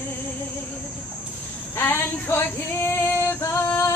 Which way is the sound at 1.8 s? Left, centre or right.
Left.